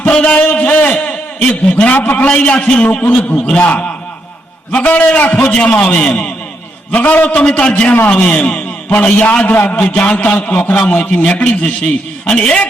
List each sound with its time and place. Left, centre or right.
0.0 s a man's voice: left
3.1 s a man's voice: left
3.3 s a man's voice: left
3.6 s a man's voice: left
7.4 s a man's voice: centre
7.7 s a man's voice: left
9.5 s a man's voice: left
9.9 s a man's voice: left